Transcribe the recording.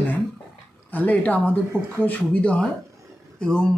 নেন তাহলে এটা আমাদের পক্ষেও সুবিধা হয় এবং।